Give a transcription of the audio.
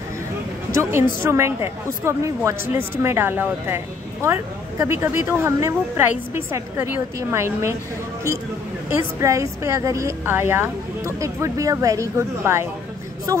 जो इंस्ट्रूमेंट है उसको अपनी वॉच लिस्ट में डाला होता है और कभी कभी तो हमने वो प्राइस भी सेट करी होती है माइंड में कि इस प्राइस पे अगर ये आया तो it would be a very good buy. So.